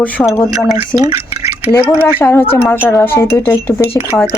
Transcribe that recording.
শরবত বানাইছি, লেবুর রস আর হচ্ছে মালটার রস, এই দুইটা একটু বেশি খাওয়াইতে।